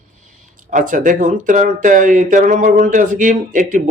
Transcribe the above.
আচ্ছা দেখুন, 13 নম্বর গণিতটি আছে কি, একটি।